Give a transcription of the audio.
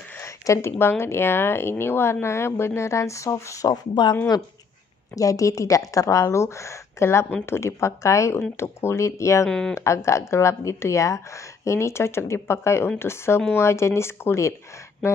Cantik banget ya. Ini warnanya beneran soft-soft banget. Jadi tidak terlalu gelap untuk dipakai untuk kulit yang agak gelap gitu ya. Ini cocok dipakai untuk semua jenis kulit. Nah,